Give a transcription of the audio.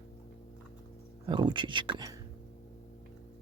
Ручечки.